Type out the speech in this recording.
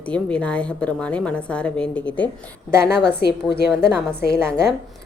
விநாயக பெருமானை மனசார வேண்டிக்கிட்டு தனவசிய பூஜையை வந்து நாம் செய்யலாங்க.